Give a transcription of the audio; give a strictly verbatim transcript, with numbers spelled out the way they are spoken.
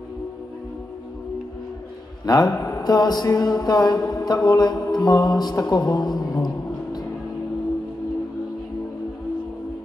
Näyttää siltä, että olet maasta kohonnut.